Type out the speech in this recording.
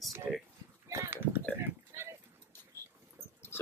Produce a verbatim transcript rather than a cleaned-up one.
See here. Okay. Yeah.